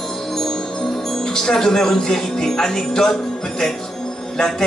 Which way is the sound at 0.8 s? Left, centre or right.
Centre.